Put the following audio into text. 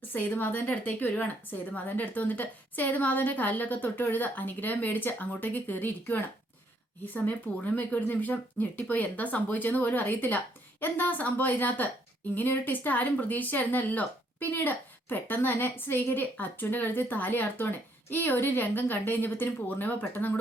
സേതുമാധവന്റെ അടുത്തേക്ക് വരുവാണ്. സേതുമാധവന്റെ അടുത്ത് വന്നിട്ട് സേതുമാധവന്റെ കാലിലൊക്കെ തൊട്ടുഴുത് അനുഗ്രഹം മേടിച്ച് അങ്ങോട്ടേക്ക് കയറിയിരിക്കുവാണ്. ഈ സമയം പൂർണിമയ്ക്ക് ഒരു നിമിഷം ഞെട്ടിപ്പോയി. എന്താ സംഭവിച്ചെന്ന് പോലും അറിയത്തില്ല. എന്താ സംഭവം ഇതിനകത്ത്? ഇങ്ങനെയൊരു ട്വിസ്റ്റ് ആരും പ്രതീക്ഷിച്ചായിരുന്നല്ലോ. പിന്നീട് പെട്ടെന്ന് തന്നെ ശ്രീഹരി അച്ഛന്റെ കഴുത്തിൽ താലി ആർത്തുവാണ്. ഈ ഒരു രംഗം കണ്ടു കഴിഞ്ഞപ്പത്തിനും പൂർണിമ പെട്ടെന്ന് അങ്ങോട്ട്